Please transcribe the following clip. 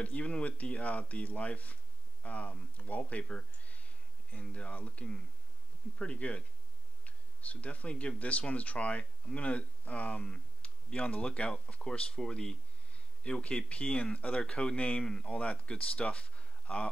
Even with the live wallpaper, and looking pretty good. So definitely give this one a try. I'm gonna be on the lookout, of course, for the AOKP and other code name and all that good stuff.